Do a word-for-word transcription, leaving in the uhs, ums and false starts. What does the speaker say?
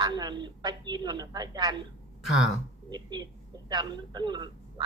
างนั้นไปจีนนั่นน่ะพระอาจารย์ ค่ะ มีปีประจำตั้งหล